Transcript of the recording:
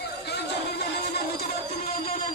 Kanchanpur.